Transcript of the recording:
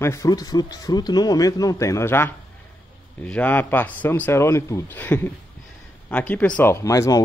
Mas fruto, fruto, fruto no momento não tem. Nós já passamos cerol em tudo. Aqui, pessoal, mais uma